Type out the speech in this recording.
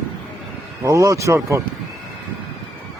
Vallahi çarpar.